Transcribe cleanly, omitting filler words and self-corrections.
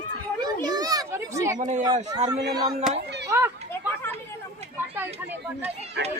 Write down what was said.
মানে শারমিনের নাম নাই।